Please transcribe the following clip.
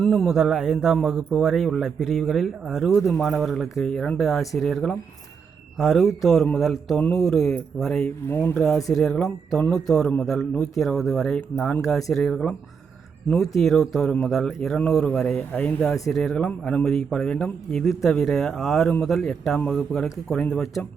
1 முதல் 5ஆம் வகுப்பு வரை உள்ள பிரிவுகளில் 60 மாணவர்களுக்கு 2 ஆசிரியர்களும், 61 முதல் 90 வரை 3 ஆசிரியர்களும், 91 முதல் 120 வரை 4 ஆசிரியர்களும், 121 முதல் 200 வரை 5 ஆசிரியர்களும் அனுமதிக்கப்பட வேண்டும். இது தவிர 6 முதல் 8ஆம் வகுப்புகளுக்கு குறைந்தபட்சம்.